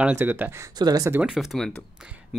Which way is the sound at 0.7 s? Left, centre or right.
Right.